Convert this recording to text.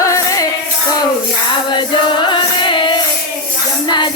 રે, કહું આવજો રે. જમના.